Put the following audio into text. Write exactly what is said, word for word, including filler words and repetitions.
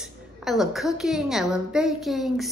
I love cooking, I love baking.